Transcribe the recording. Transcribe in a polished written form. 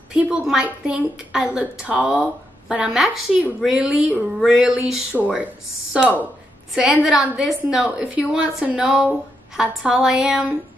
People might think I look tall, but I'm actually really, really short. So, to end it on this note, if you want to know how tall I am,